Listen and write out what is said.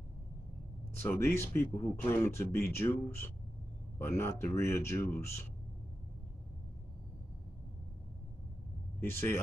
So these people who claiming to be Jews are not the real Jews. He said,